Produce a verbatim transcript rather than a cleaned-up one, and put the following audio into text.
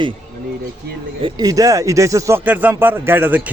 মানে এটা কি? এটা এটা হচ্ছে চকের জাম্পার, গাড়িটা।